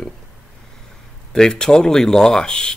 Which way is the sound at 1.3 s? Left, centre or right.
Centre.